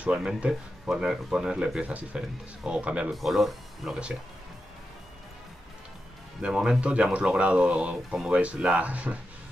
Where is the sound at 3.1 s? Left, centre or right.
Centre.